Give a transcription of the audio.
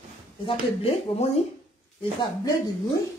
Eza mpe bleu, bomoni, eza bleu de nuit.